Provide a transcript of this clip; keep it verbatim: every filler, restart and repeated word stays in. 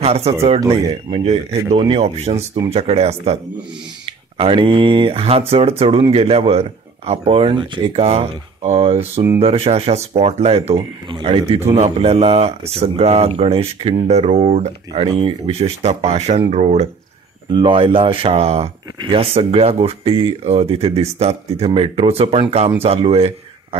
फारसा चढ नाही आहे, म्हणजे हे दोन्ही ऑप्शन्स तुमच्याकडे असतात. आणि हा चढ चढून गेल्यावर आपण एका सुंदरशा अशा स्पॉटला येतो आणि तिथून आपल्याला सगळा गणेशखिंड रोड आणि विशेषतः पाषाण रोड, लॉयला शाळा या सगळ्या गोष्टी तिथे दिसतात. तिथे मेट्रोचं पण काम चालू आहे.